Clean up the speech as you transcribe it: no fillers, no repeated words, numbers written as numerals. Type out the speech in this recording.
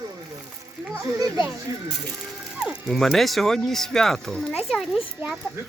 Добрий день. У мене сьогодні свято. У мене сьогодні свято.